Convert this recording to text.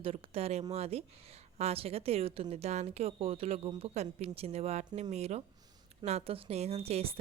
దొరుకుతారేమో అది ఆశగా తిరుగుతుంది. దానికి ఒక కోతుల గుంపు కనిపించింది. వాటిని మీరు నాతో స్నేహం చేస్తారా?